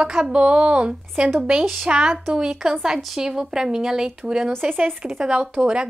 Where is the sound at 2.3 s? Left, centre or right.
Right.